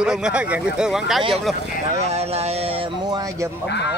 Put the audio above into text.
Luôn đó, quảng cáo giùm luôn. Rồi là mua giùm ủng hộ.